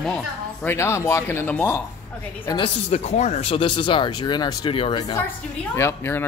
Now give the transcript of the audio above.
Mall. Right now I'm walking in the mall. Okay, and this is the corner, so this is ours. You're in our studio right now. This is our studio? Yep, you're in our